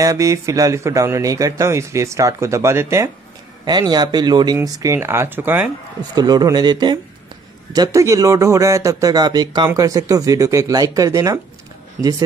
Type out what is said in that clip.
अभी फ़िलहाल इसको डाउनलोड नहीं करता हूँ, इसलिए स्टार्ट को दबा देते हैं। एंड यहाँ पे लोडिंग स्क्रीन आ चुका है, इसको लोड होने देते हैं। जब तक ये लोड हो रहा है तब तक आप एक काम कर सकते हो, वीडियो को एक लाइक कर देना, जिससे।